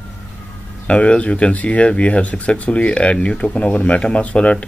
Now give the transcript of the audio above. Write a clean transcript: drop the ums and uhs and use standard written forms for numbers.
Now viewers, you can see here we have successfully add new token over MetaMask wallet.